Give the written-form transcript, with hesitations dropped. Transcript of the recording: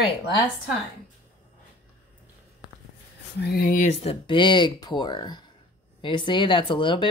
All right, last time. We're gonna use the big pour. You see, that's a little bit